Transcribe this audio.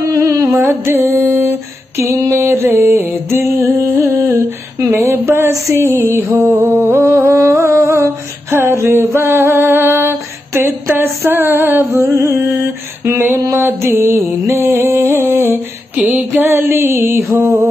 मोहम्मद की मेरे दिल में बसी हो, हर वक्त तसव्वुर में मदीने की गली हो।